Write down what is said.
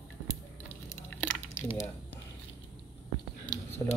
Nya. So.